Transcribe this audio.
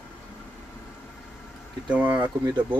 Que tem uma comida boa.